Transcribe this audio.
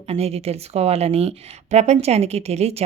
అనేది తెలుసుకోవాలని, ప్రపంచానికి.